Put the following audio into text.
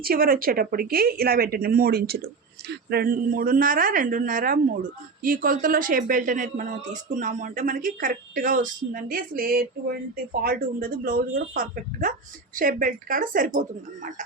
చివరి వచ్చేటప్పటికి ఇలా పెట్టండి 3 ఇంచులు, 2, 3.5, 2.5, 3. ఈ కొలతలో షేప్ బెల్ట్ అనేది మనం తీసుకున్నాము అంటే మనకి కరెక్ట్గా వస్తుందండి. అసలు ఎటువంటి ఫాల్ట్ ఉండదు. బ్లౌజ్ కూడా పర్ఫెక్ట్గా షేప్ బెల్ట్ కాడ సరిపోతుంది అనమాట.